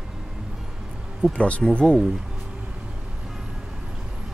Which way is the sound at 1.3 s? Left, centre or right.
Left.